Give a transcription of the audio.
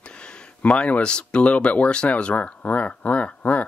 Mine was a little bit worse than that. It was rah, rah, rah, rah.